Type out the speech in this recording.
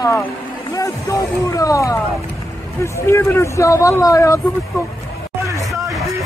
Let's go, Bruder! Ich liebe dich ja, Wallah, ja, du bist doch... Soll ich sagen,